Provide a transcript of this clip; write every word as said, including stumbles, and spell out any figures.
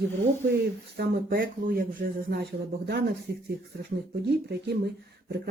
Європи в саме пекло, як вже зазначила Богдана, всіх цих страшних подій, про які ми прекрасно.